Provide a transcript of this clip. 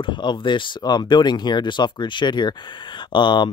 Of this building here, this off-grid shed here.